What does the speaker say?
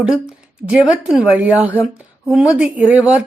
ஜெபத்தின் வழியாக உமது இறைவார்த்தை.